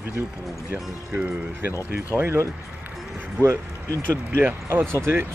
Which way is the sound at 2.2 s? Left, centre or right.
Right.